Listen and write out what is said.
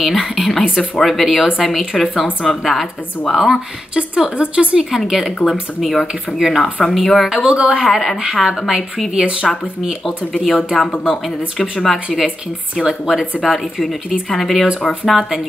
In my Sephora videos, I made sure to film some of that as well, just so you kind of get a glimpse of New York if you're not from New York. I will go ahead and have my previous Shop With Me Ulta video down below in the description box so you guys can see like what it's about if you're new to these kind of videos, or if not, then you